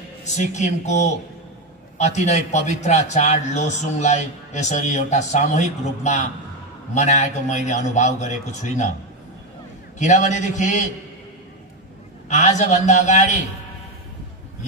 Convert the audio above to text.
सिक्किमको अति नै पवित्र चाड लोसुङलाई यसरी एउटा सामूहिक रूपमा मनाएको मैले अनुभव गरेको छुइनँ। किनभनेदेखि आजभन्दा अगाडि।